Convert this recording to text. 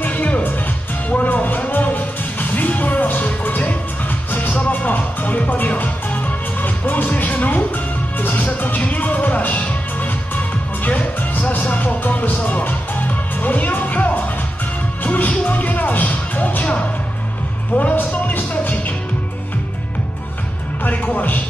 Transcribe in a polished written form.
Milieu, ou alors vraiment une vive douleur sur les côtés, c'est que ça ne va pas, on n'est pas bien. On pose les genoux et si ça continue, on relâche. Ok? Ça, c'est important de le savoir. On y est encore. Toujours en gainage, on tient. Pour l'instant, on est statique. Allez, courage.